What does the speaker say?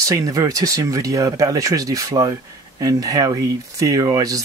Seen the Veritasium video about electricity flow and how he theorises